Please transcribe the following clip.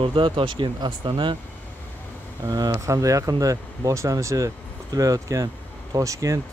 Toshkent Astana hamda yaqinda boshlanishi kutilayotgan Toshkent.